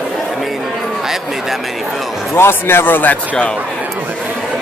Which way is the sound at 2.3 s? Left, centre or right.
Left.